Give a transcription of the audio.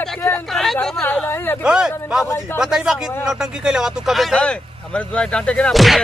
ओए बाबूजी बताइबा कि नौटंकी कैले बा तू कबे से? हमारे दुआर डांटे के ना।